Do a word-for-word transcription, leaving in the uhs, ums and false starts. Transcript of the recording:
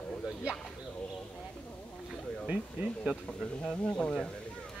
哎哎，小腿儿，你看那后面。